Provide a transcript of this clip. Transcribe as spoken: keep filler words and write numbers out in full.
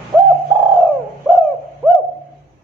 (no speech)